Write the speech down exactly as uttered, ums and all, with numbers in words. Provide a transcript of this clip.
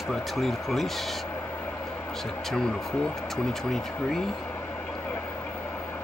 By Toledo Police, September the fourth, twenty twenty-three.